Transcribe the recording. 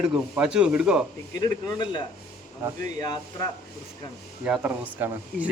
എടുക്കും പാച്ചു, എടുക്കോ? ടിക്കറ്റ് എടുക്കണോണ്ടല്ല, നമുക്ക് യാത്ര റിസ്ക് ആണ്. യാത്ര റിസ്ക് ആണ്.